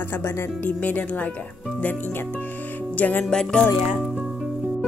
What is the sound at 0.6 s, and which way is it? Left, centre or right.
Speech, left.